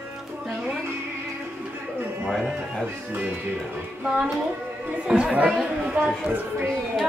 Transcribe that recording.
That one? Why not? It has season 2 now. Mommy, this is free. We got this for you.